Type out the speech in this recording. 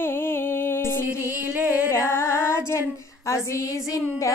മിസിരിലെ Rajan അസീസിന്റെ.